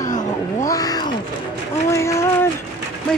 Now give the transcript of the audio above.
Wow. Oh my God. My